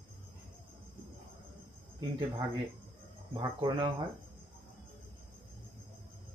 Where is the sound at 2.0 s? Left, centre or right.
Centre.